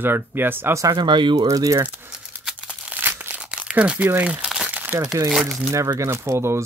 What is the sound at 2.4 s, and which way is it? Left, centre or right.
Crumpling, centre.